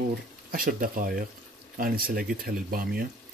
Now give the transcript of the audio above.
10 دقائق أنا سلقتها للبامية.